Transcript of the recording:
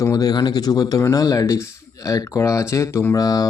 তোমাদের এখানে কিছু করতে হবে না, লাইটিক্স অ্যাড করা আছে, তোমরা।